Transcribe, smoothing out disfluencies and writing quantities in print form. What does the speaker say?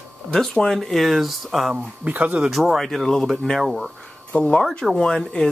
This one is, because of the drawer, I did it a little bit narrower. The larger one